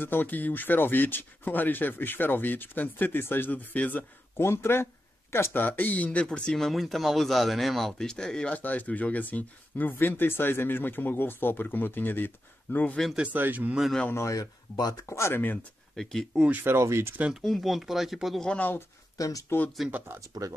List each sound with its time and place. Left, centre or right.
0.0 s speech: left
4.4 s speech: left; by 8.5 s centre
8.5 s speech: left
13.1 s speech: centre
14.2 s speech: left
15.0 s speech: left
16.0 s speech: centre
16.6 s speech: right
17.3 s speech: centre
18.5 s speech: left
19.1 s speech: left
19.8 s speech: centre
20.2 s speech: right